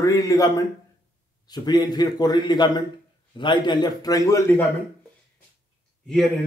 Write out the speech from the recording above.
Ligament, superior inferior coronary ligament, right and left triangular ligament. Here.